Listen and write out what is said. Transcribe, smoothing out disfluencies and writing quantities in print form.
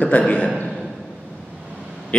Ketagihan.